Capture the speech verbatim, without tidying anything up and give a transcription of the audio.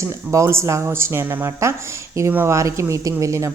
Bowls లాగా వచ్చినాయి అన్నమాట. ఇవి మా వారికి మీటింగ్ వెళ్ళినప్పుడు.